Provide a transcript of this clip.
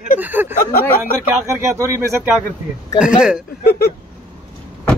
अंदर क्या करके आता हूँ, मेरे साथ क्या करती है?